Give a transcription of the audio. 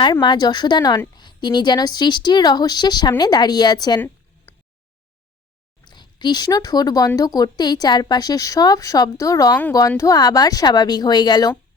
আর মা যশোদা নন, তিনি যেন সৃষ্টির রহস্যের সামনে দাঁড়িয়ে আছেন। কৃষ্ণ ঠোঁট বন্ধ করতেই চারপাশের সব শব্দ, রং, গন্ধ আবার স্বাভাবিক হয়ে গেল।